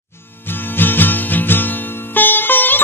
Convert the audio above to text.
(no speech)